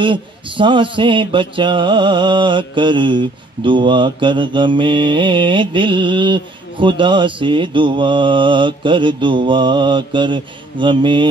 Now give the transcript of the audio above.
सांसें बचा कर, दुआ कर गमे दिल खुदा से दुआ कर, दुआ कर गमे।